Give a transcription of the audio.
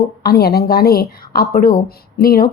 అని అనగానే అప్పుడు నేను.